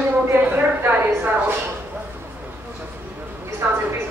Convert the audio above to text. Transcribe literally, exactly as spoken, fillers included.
Пионер, далее Сарош. Дистанция.